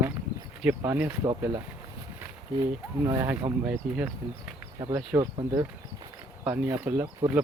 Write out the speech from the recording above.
जे पाणी असतो आपल्याला ते उन्हाळ्या हंगामामध्ये हे असतील ते आपल्याला शेवटपर्यंत पाणी आपल्याला पुरलं.